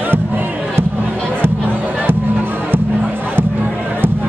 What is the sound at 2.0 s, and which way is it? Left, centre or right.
Music, right.